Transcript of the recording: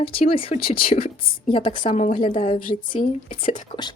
Навчилась хоч чуть-чуть. Я так само виглядаю в житті, і це також.